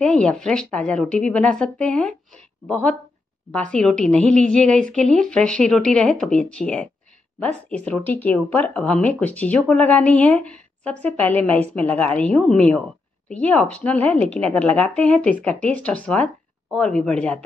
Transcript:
हैं या फ्रेश ताज़ा रोटी भी बना सकते हैं। बहुत बासी रोटी नहीं लीजिएगा, इसके लिए फ्रेश ही रोटी रहे तो भी अच्छी है। बस इस रोटी के ऊपर अब हमें कुछ चीज़ों को लगानी है। सबसे पहले मैं इसमें लगा रही हूँ मेयो। तो ये ऑप्शनल है, लेकिन अगर लगाते हैं तो इसका टेस्ट और स्वाद और भी बढ़ जाता है।